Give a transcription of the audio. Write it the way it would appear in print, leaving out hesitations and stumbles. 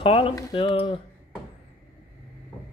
Khó lắm.